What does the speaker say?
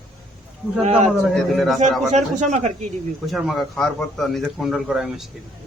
তেঁতুলের আচার আবার কুষার মাখার কি রিভিউ? কুষার মাখা খাওয়ার পর তো নিজে কন্ট্রোল করাই মুশকিল।